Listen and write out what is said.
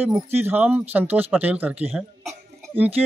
मुक्तिधाम संतोष पटेल करके हैं, इनके।